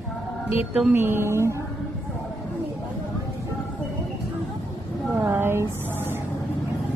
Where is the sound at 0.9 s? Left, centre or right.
Right.